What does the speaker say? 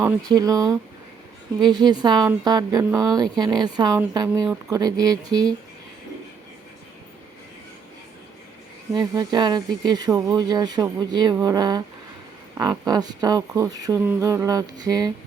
ছিল বেশি সাউন্ড, তার জন্য এখানে সাউন্ডটা মিউট করে দিয়েছি। দেখো চারিদিকে সবুজ আর সবুজে ভরা, আকাশটাও খুব সুন্দর লাগছে।